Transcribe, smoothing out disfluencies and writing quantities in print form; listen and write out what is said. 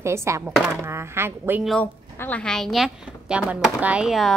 Thể sạc một lần hai cục pin luôn, rất là hay nhé. Cho mình một cái.